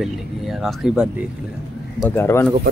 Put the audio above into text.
ले गए यार, आखिरी बार देख लो यार, घर वालों को।